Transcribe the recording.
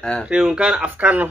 Reewankaan afkaan.